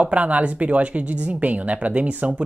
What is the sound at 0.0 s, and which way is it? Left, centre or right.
Speech, right.